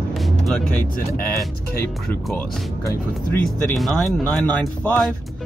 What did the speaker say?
Located at Cape Crew Cars, going for 339,995.